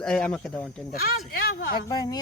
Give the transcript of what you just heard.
আমাকে দাও আন্টি, আমি দেখাচ্ছি। একবার নিয়ে।